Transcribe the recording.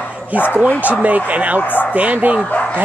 He's going to make an outstanding